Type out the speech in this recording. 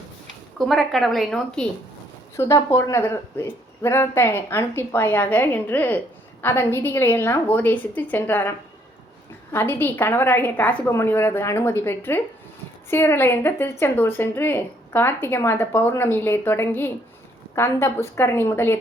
குமரக்கடவுளை நோக்கி சுத பூர்ண விரதத்தை அனுஷ்டிப்பாயாக என்று அதன் விதிகளை எல்லாம் உபதேசித்து சென்றாராம். அதிதி கணவராகிய காசிப முனிவரது அனுமதி பெற்று சீரலைந்த திருச்செந்தூர் சென்று கார்த்திகை மாத பௌர்ணமியிலே தொடங்கி கந்த புஷ்கரணி முதலிய